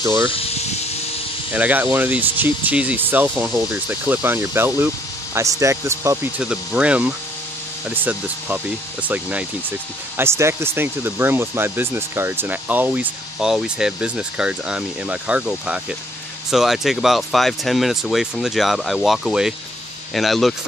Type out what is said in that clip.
Store. And I got one of these cheap, cheesy cell phone holders that clip on your belt loop. I stacked this puppy to the brim. I just said this puppy, that's like 1960. I stacked this thing to the brim with my business cards, and I always, always have business cards on me in my cargo pocket. So I take about 5-10 minutes away from the job, I walk away, and I look